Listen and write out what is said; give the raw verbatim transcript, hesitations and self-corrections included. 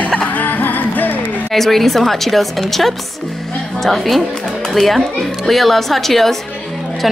Guys, we're eating some hot Cheetos and chips. Delphi, Leah. Leah loves hot Cheetos.